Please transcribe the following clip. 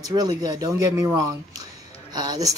It's really good, don't get me wrong. This